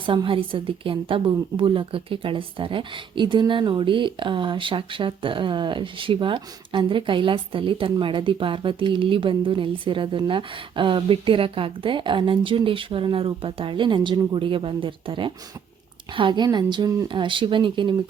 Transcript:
ಸಂಹರಿಸೋದಕ್ಕೆ ಅಂತ ಭೂಲೋಕಕ್ಕೆ ಕಳಿಸ್ತಾರೆ. ಇದನ್ನು ನೋಡಿ ಸಾಕ್ಷಾತ್ ಶಿವ ಅಂದರೆ ಕೈಲಾಸದಲ್ಲಿ ತನ್ನ ಮಡದಿ ಪಾರ್ವತಿ ಇಲ್ಲಿ ಬಂದು ನೆಲೆಸಿರೋದನ್ನು ಬಿಟ್ಟಿರೋಕ್ಕಾಗದೆ ನಂಜುಂಡೇಶ್ವರನ ರೂಪ ತಾಳಿ ನಂಜನಗೂಡಿಗೆ ಬಂದಿರ್ತಾರೆ. ಹಾಗೆ ಶಿವನಿಗೆ ನಿಮಗೆ.